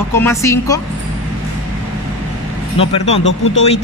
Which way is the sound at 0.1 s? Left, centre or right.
Centre.